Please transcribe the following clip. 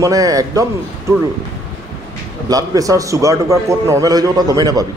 মানে একদম তোৰ blood pressure, sugar টুগাৰ ক'ত নৰ্মেল হৈ যাব তই গমেই নাপাবি।